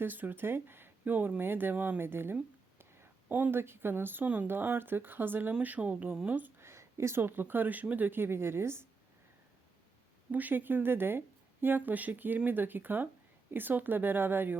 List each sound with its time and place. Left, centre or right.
0.0 s speech: right
2.0 s a sound: right
3.5 s speech: right
5.6 s speech: right
6.6 s speech: right
10.3 s speech: right